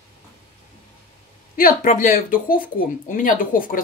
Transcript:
И отправляю в духовку. У меня духовка